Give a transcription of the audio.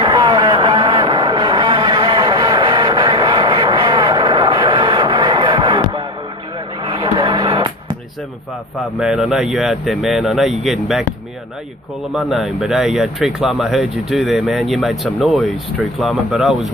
755, man. I know you're out there, man. I know you're getting back to me. I know you're calling my name. But hey, Tree Climber, I heard you too there, man. You made some noise, Tree Climber, but I was